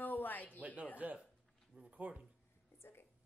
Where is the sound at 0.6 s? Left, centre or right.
Right.